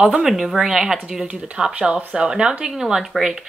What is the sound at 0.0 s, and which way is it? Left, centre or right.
Speech, centre.